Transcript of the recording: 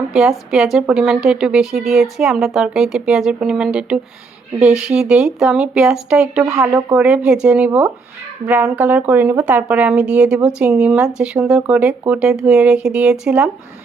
পেঁয়াজের পরিমাণটা একটু বেশি দিয়েছি, আমরা তরকারিতে পেঁয়াজের পরিমাণটা একটু বেশি দেই। তো আমি পেঁয়াজটা একটু ভালো করে ভেজে নিব, ব্রাউন কালার করে নিব। তারপরে আমি দিয়ে দিব চিংড়ি মাছ, যে সুন্দর করে কুটে ধুয়ে রেখে দিয়েছিলাম।